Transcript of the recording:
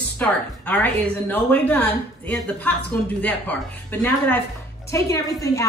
Started, all right? It is in no way done. The pot's gonna do that part. But now that I've taken everything out,